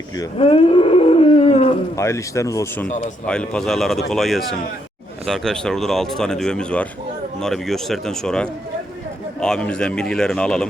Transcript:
Bekliyor. Hayırlı işleriniz olsun. Hayırlı pazarlar, hadi kolay gelsin. Evet arkadaşlar, burada da 6 tane düvemiz var. Bunları bir gösterdikten sonra abimizden bilgilerini alalım.